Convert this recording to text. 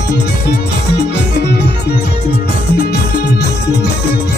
(no speech)